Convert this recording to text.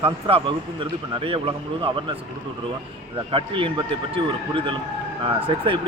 சன்ஸ்ரா வகுப்புங்கிறது இப்போ நிறைய உலகம் முழுவதும் அவேர்னஸ் கொடுத்துட்ருக்கோம். இந்த கட்டில் இன்பத்தை பற்றி ஒரு புரிதலும், செக்ஸை எப்படி